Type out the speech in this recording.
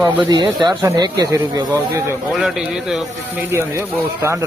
બધી છે 481 રૂપિયા ભાવ થયો છે. ક્વોલિટી જોઈએ તો મીડિયમ છે, બહુ સ્ટાન્ડર્ડ.